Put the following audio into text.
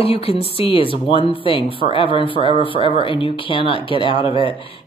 You can see is one thing forever and forever, forever, and you cannot get out of it.